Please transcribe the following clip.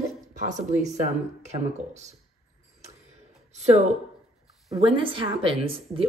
Possibly some chemicals. So when this happens, the